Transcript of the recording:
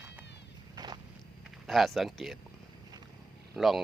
ถ้าสังเกต ร่อง